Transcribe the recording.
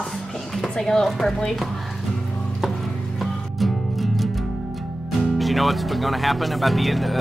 Pink. It's like a little purpley. You know what's going to happen about the end?